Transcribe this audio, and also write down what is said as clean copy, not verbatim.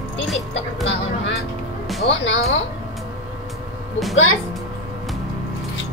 Dili ta kaon ha. Oh, no. Bugas.